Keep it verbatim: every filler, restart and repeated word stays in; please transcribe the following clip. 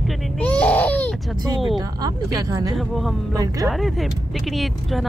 अच्छा तो जी बेटा, आपने क्या खाना है? वो हम लोग जा रहे थे, लेकिन ये जो है ना।